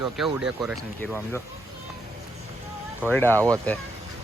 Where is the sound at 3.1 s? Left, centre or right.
Centre.